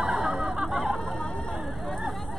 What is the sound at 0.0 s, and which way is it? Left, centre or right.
Snicker, centre.